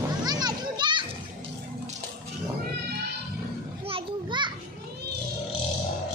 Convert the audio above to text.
Mama nak juga. Nak juga.